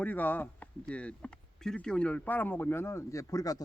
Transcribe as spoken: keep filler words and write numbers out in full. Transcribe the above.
보리가 이제 비료기운을 빨아먹으면은 이제 보리가 더.